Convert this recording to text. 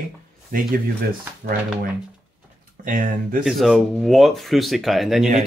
They give you this right away. And this is a Wort Flussigkeit, and then you need